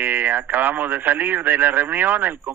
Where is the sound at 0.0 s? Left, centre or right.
Right.